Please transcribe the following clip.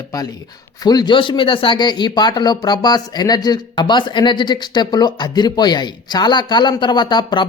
చెప్పాలి. ఫుల్ జోష్ మీద సాగే ఈ పాటలో ప్రభాస్ ఎనర్జెటిక్ స్టెప్పులు అదిరిపోయాయి. చాలా కాలం తర్వాత.